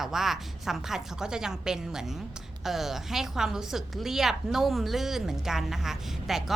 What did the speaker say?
ว่าสัมผัสเขาก็จะยังเป็นเหมือน ให้ความรู้สึกเรียบนุ่มลื่นเหมือนกันนะคะ แต่ก็